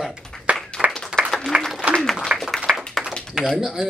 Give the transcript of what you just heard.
Yeah, I